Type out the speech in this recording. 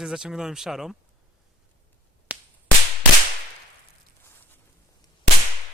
Zaciągnąłem szarą.